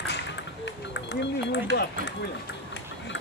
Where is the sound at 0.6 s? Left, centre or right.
Left.